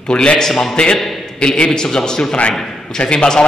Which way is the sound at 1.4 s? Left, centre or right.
Left.